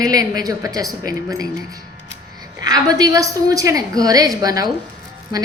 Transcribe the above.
લઈને મેં જો 50 રૂપિયાની બનાવી નાખી. આ બધી વસ્તુ હું છે ને ઘરે જ બનાવું. મને.